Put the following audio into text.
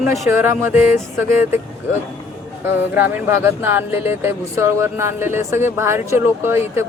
शहरामध्ये सगळे ते ग्रामीण भागातनं आणलेले, काही भुसावळवरनं आणलेले, सगळे बाहेरचे लोक इथे.